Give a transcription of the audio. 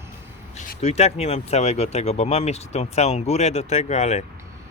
Tu i tak nie mam całego tego, bo mam jeszcze tą całą górę do tego, ale.